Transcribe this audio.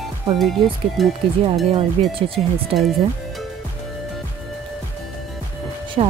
और video skip मत कीजिए, आगे और भी अच्छे अच्छे हेयर स्टाइल्स हैं।